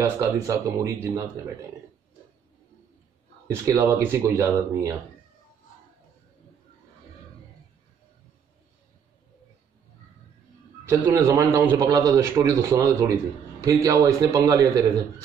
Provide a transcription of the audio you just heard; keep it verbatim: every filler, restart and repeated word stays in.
कादिर साहब के मुरीद जिन्नात में बैठे हैं, इसके अलावा किसी को इजाज़त नहीं है। चल तूने ज़मान टाउन से पकड़ा था तो स्टोरी तो सुना दे थोड़ी सी, फिर क्या हुआ, इसने पंगा लिया तेरे से?